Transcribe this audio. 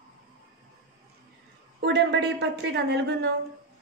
ഉടമ്പടി പത്രിക നൽകുന്നു.